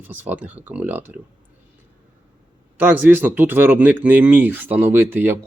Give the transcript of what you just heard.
Фосфатних акумуляторів. Так, звісно, тут виробник не міг встановити яку.